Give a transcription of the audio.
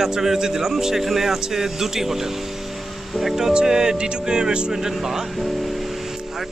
যাত্রা বিরতি দিলাম, সেখানে আছে দুটি হোটেল। একটা হচ্ছে D2K restaurant and bar, R.